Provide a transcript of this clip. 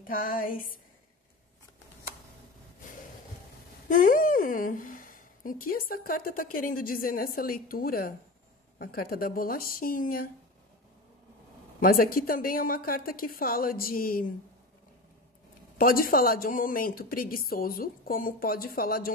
Mentais. O que essa carta está querendo dizer nessa leitura? A carta da bolachinha. Mas aqui também é uma carta que fala de... Pode falar de um momento preguiçoso, como pode falar de um